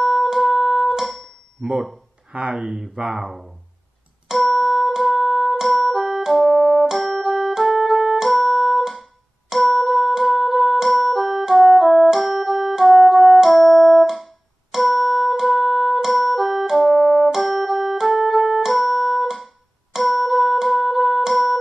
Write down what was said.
1, 2 vào.